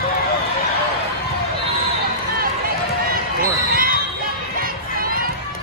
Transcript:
Four.